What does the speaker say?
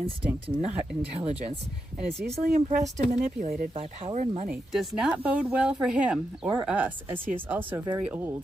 Instinct, not intelligence, and is easily impressed and manipulated by power and money. Does not bode well for him or us, as he is also very old.